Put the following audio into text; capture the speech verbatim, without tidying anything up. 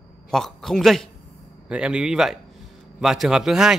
hoặc không dây. Đấy, em lưu ý như vậy. Và trường hợp thứ hai.